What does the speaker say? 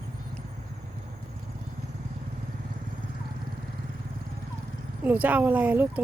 หนูจะเอาอะไรอะลูกตรง